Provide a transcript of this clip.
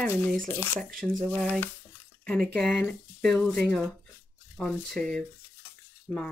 Tearing these little sections away, and again building up onto my